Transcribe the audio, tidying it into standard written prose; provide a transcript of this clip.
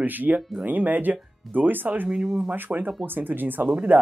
Ganha em média 2 salários mínimos mais 40% de insalubridade.